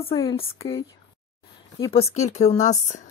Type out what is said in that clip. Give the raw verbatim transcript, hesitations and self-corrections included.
Бразильський. І оскільки у нас